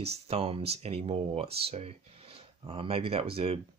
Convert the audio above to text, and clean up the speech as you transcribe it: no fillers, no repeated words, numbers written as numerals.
His thumbs anymore. So maybe that was a